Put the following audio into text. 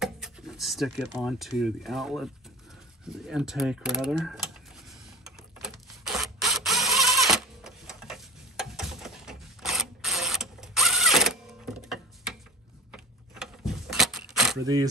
Stick it onto the outlet, the intake rather. For these,